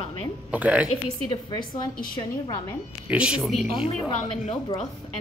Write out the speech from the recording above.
Ramen. Okay. If you see the first one, Ishoni Ramen. This is the only ramen, no broth, and